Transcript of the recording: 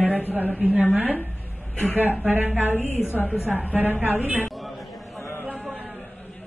Juga lebih nyaman, juga barangkali suatu saat, barangkali nanti.